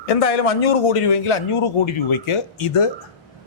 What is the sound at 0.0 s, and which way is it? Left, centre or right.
A man's voice, left.